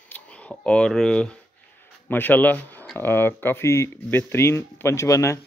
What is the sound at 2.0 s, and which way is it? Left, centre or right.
Speech, left.